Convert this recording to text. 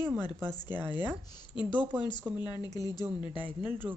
हमारे पास क्या आया, इन दो पॉइंट्स को मिलाने के लिए जो हमने डायगोनल ड्रॉ।